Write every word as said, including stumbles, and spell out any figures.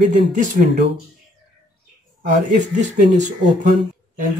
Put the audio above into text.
Within this window, or if this pin is open and